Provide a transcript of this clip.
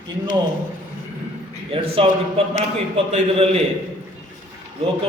ಇನ್ನು 2024-25ರಲ್ಲಿ ಲೋಕ.